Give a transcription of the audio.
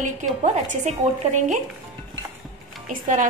के ऊपर अच्छे से कोट करेंगे इस तरह।